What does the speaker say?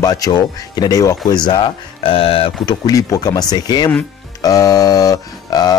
Ambacho kinadaiwa kuweza kutokulipwa kama sehemu.